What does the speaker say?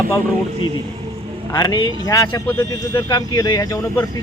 Powder उडती ती. आणि ह्या अशा पद्धतीचं जर काम केलं, ह्याच्यावरून भरती.